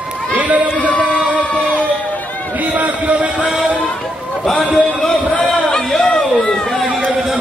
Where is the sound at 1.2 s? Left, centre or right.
Right.